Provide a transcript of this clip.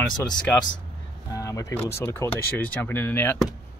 Sort of scuffs where people have sort of caught their shoes jumping in and out.